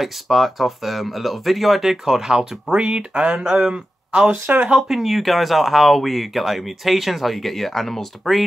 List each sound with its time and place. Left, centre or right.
0.0 s speech: centre; by 4.3 s right
4.3 s speech: right
4.7 s speech: centre